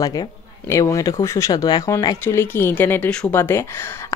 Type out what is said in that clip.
লাগে এবং এটা খুব সুস্বাদু। এখন অ্যাকচুয়ালি কি ইন্টারনেটের সুবাদে।